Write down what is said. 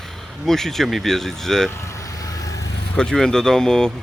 Musicie mi wierzyć, że wchodziłem do domu.